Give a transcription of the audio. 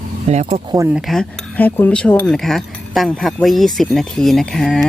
แล้วก็คนนะคะ ให้คุณผู้ชมนะคะ ตั้งพักไว้ 20 นาทีนะคะ